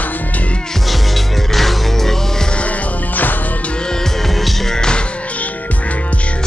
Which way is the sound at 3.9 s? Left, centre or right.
Centre.